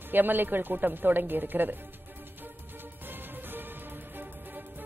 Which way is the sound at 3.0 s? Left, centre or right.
Right.